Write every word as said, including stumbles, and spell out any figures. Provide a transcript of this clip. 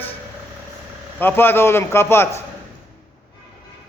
Kapat oğlum, kapat.